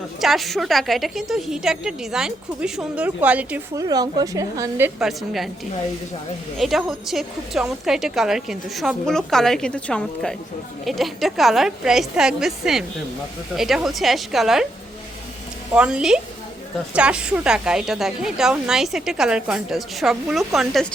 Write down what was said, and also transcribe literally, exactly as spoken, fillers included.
চারশো টাকা। এটা কিন্তু হিট একটা ডিজাইন, খুবই সুন্দর, কোয়ালিটি ফুল, রং কষের hundred percent guarantee. এটা হচ্ছে খুব চমৎকার একটা কালার কিন্তু, সবগুলো কালার কিন্তু চমৎকার। এটা একটা কালার, প্রাইস থাকবে সেম। এটা হচ্ছে ash colour, only চারশো টাকা। এটা দেখেন, এটাও নাইস একটা কালার কন্ট্রাস্ট, সবগুলো কন্ট্রাস্ট।